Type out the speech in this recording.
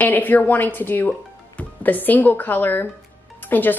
And if you're wanting to do the single color and just